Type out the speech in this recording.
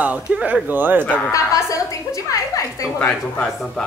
Que vergonha. Tá passando tempo demais, Mike. Então tá.